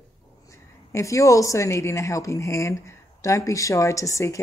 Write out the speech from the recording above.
If you're also needing a helping hand, don't be shy to seek